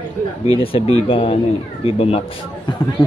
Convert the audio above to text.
Bida sa Viva, ano, Viva Max.